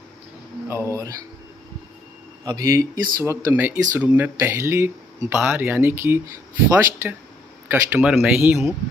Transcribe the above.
और अभी इस वक्त मैं इस रूम में पहली बार यानी कि फर्स्ट कस्टमर मैं ही हूँ।